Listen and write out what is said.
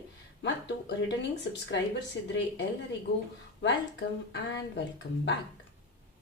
ಮತ್ತು returning subscribers ಇದ್ದರೆ ಎಲ್ಲರಿಗೂ welcome and welcome back.